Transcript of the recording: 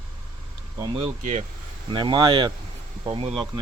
Помилки немає, помилок.